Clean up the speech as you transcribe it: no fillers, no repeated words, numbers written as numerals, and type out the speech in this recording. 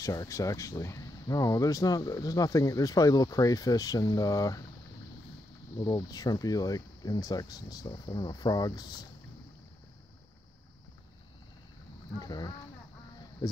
Sharks, actually. No, there's not. There's nothing. There's probably little crayfish and little shrimpy like insects and stuff. I don't know, frogs. Okay. Is